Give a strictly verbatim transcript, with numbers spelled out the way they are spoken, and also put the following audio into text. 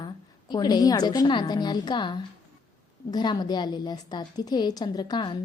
कोणीही अडवू शकणार जगन्नाथ आणि नाही. अलका घरामध्ये आलेले असतात. तिथे चंद्रकांत.